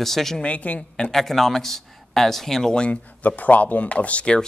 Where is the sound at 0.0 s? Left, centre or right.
Centre.